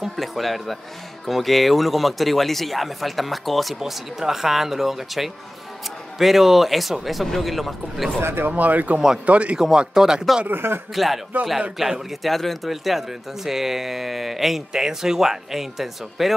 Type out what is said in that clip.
Complejo, la verdad. Como que uno como actor igual dice, ya me faltan más cosas y puedo seguir trabajándolo, ¿cachai? Pero eso creo que es lo más complejo. O sea, te vamos a ver como actor y como actor, actor. Claro, porque es teatro dentro del teatro, entonces es intenso igual, es intenso. Pero